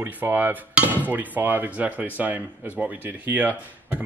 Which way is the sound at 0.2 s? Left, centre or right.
Right.